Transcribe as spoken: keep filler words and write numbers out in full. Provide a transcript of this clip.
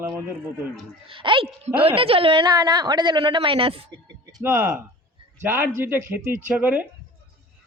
আমাদের বোতল ঝুল। এই, ওটা চলবে না, না ওটা চলবে না, ওটা মাইনাস। না, যার যেটা খেতে ইচ্ছা করে।